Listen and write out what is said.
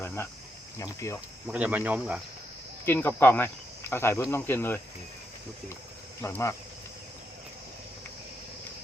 ร่อยมาก ยำเกี๊ยว มันก็จะมายอมเหรอ กินกรอบๆไหม เอาใส่ปุ๊บต้องกินเลย ลูกชิ้น อร่อยมาก